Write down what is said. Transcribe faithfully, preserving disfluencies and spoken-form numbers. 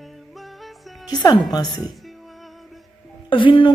Kisa nou panse? Vin nou.